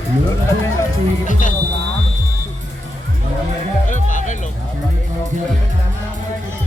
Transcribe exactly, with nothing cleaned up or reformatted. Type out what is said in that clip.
เหลือแค่สี่ประตูต่อสาม เออหมาไม่หลง ตอนนี้กองเชียร์